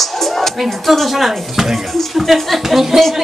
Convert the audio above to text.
Venga, todos a la vez. Venga.